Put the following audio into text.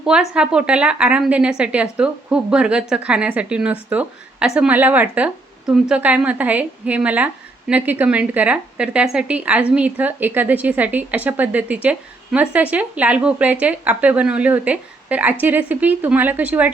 उपवास हा पोटाला आराम देण्यासाठी असतो, खूप भरगच्च खाण्यासाठी नसतो असं मला वाटतं. तुमचं काय मत आहे हे मला नक्की कमेंट करा. तर त्यासाठी आज मी इथं एकादशीसाठी अशा पद्धतीचे मस्त असे लाल भोपळ्याचे आप्पे बनवले होते. तर आजची रेसिपी तुम्हाला कशी वाटली?